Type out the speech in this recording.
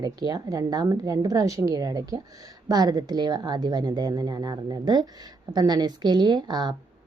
രണ്ട് പ്രാവശ്യം കീഴടക്കിയ ഭാരതത്തിലെ ആദ്യ വനിത എന്ന് ഞാൻ അറിഞ്ഞത്. അപ്പം എന്താണ്, इसके लिए.